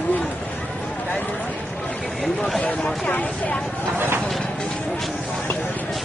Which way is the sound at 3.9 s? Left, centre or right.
Right.